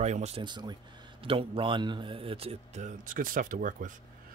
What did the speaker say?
Almost instantly. Don't run. It's good stuff to work with.